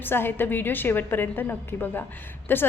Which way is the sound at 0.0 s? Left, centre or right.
Left.